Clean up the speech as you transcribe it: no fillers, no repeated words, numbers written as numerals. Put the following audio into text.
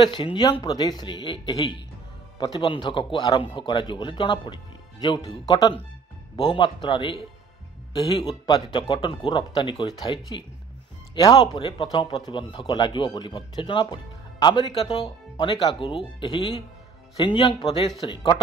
Xinjiang ପ୍ରଦେଶରେ ଏହି ପ୍ରତିବନ୍ଧକକୁ ଆରମ୍ଭ କରାଯିବ ବୋଲି ଜଣାପଡ଼ିଛି, ଯେଉଁଠି କଟନ ବହୁମାତ୍ରାରେ ଏହି ଉତ୍ପାଦିତ କଟନକୁ ରପ୍ତାନୀ କରିଥାଏ ଚୀନ। ଏହା ଉପରେ ପ୍ରଥମ ପ୍ରତିବନ୍ଧକ ଲାଗିବ ବୋଲି ମଧ୍ୟ ଜଣାପଡ଼ିଛି। ଆମେରିକା ତ ଅନେକ ଆଗରୁ ଏହି ସିନଜିଆଙ୍ଗ ପ୍ରଦେଶରେ କଟନ।